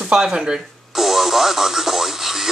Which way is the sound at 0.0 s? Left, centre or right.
Centre.